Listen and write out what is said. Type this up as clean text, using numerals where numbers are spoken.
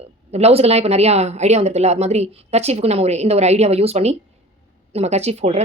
ப்ளவுஸுக்கெல்லாம் இப்போ நிறையா ஐடியா வந்துருதுல்ல, அது மாதிரி கர்ச்சீஃப்க்கு நம்ம இந்த ஒரு ஐடியாவை யூஸ் பண்ணி நம்ம கர்ச்சீஃப் ஹோல்டரை.